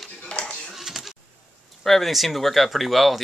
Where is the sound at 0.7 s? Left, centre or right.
Centre.